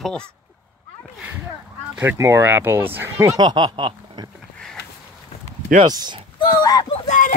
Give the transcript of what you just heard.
Pick more apples. Yes. Blue apples.